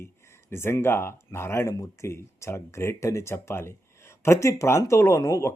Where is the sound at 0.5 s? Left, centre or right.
Left.